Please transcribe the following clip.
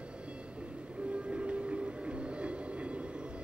(no speech)